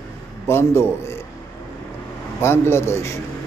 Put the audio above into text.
बंद हो गए बांग्लादेशी।